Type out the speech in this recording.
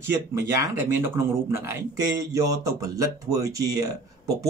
ជាតិមួយយ៉ាងដែលមាននៅក្នុងរូបនឹងឯង គេយកទៅផលិតធ្វើជាព